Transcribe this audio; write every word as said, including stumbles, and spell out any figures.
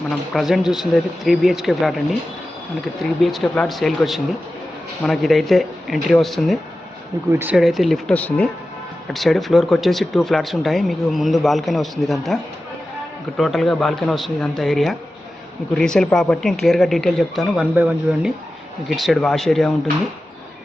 మనం ప్రజెంట్ చూస్తుంది అయితే three BHK flat అండి. మనకి three BHK flat సేల్కి వచ్చింది. మనకి ఇదైతే ఎంట్రీ వస్తుంది. మీకు ఇటు సైడ్ అయితే లిఫ్ట్ వస్తుంది. అటు సైడ్ ఫ్లోర్కి వచ్చేసి టూ ఫ్లాట్స్ ఉంటాయి. మీకు ముందు బాల్కనీ వస్తుంది. ఇదంతా మీకు టోటల్గా బాల్కనీ వస్తుంది. ఇదంతా ఏరియా మీకు రీసేల్ ప్రాపర్టీ. నేను క్లియర్గా డీటెయిల్ చెప్తాను, one by one చూడండి. మీకు ఇటు side wash area ఉంటుంది.